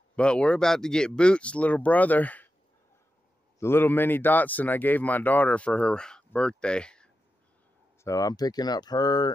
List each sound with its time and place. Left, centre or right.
0.1 s speech: centre
3.5 s speech: centre
8.0 s speech: centre